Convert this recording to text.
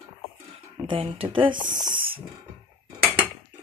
then to this.